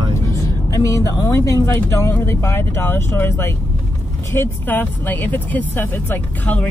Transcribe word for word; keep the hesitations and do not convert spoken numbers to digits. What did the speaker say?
I mean, the only things I don't really buy at the dollar store is like kid stuff. Like if it's kid stuff, it's like coloring.